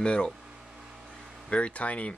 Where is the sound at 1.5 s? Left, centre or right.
Left.